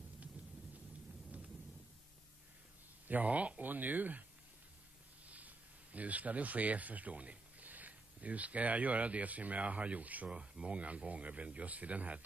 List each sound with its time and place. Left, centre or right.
3.1 s speech: right
3.6 s speech: right
5.2 s speech: right
7.6 s a sound: right
8.2 s speech: right
10.3 s speech: right
10.8 s speech: right